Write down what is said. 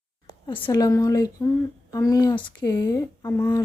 আসসালামু আলাইকুম। আমি আজকে আমার